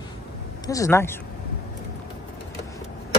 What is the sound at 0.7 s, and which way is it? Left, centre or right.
Speech, centre.